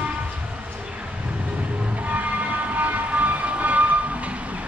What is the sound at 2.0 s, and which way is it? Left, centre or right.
Train, right.